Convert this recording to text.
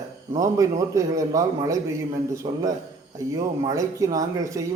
நோன்பை நோற்றீர்கள் என்றால் மழை பெய்யும் என்று சொல்ல, ஐயோ மழைக்கு நாங்கள் செய்யும்.